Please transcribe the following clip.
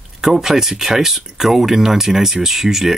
Gold-plated case. Gold in 1980 was hugely